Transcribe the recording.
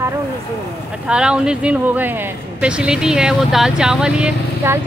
18-19 दिन हो गए हैं। स्पेशलिटी है वो दाल चावल ही है। दाल।